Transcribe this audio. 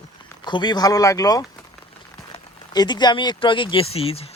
খুবই ভালো লাগলো। এদিক দিয়ে আমি একটু আগে গেছি।